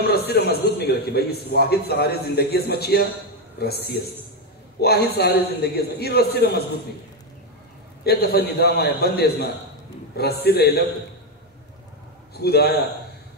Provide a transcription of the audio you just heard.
رسی را مضبوط می‌گیره که بھئی واحد سهاره زندگی از ما چیه؟ رسی است. واحد سهاره زندگی از ما، این رسی را مضبوط می‌گیره. یک دفعه ندا مایه، بنده از ما، رسی را ایله کو. خدایا.